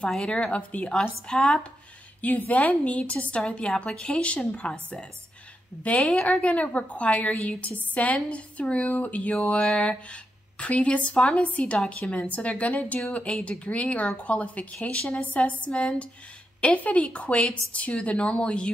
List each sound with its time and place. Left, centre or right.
0.2 s speech: centre
2.2 s speech: left
6.0 s speech: left